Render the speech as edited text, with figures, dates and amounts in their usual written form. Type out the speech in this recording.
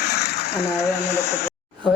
અને હવે અમે લોકો. હવે.